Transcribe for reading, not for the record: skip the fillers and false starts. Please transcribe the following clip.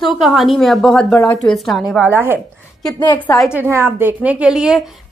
तो कहानी में अब बहुत बड़ा ट्विस्ट आने वाला है। कितने एक्साइटेड हैं आप देखने के लिए?